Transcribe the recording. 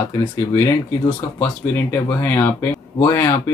बात करें इसके वेरिएंट की, जो उसका फर्स्ट वेरिएंट है वो है यहाँ पे।